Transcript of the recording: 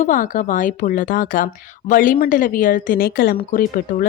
உருவாக வாய்ப்புள்ளதாக வளிமண்டலவியல் திணைக்களம் குறிப்பிட்டுள்ளது.